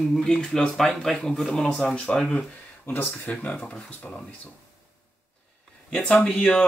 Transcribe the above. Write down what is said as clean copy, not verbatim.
Gegenspieler das Bein brechen und würde immer noch sagen Schwalbe. Und das gefällt mir einfach bei Fußballern nicht so. Jetzt haben wir hier